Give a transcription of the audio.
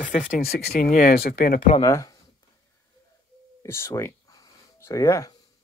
15, 16 years of being a plumber is sweet. So yeah.